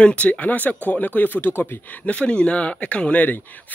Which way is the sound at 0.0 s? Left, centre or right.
Left.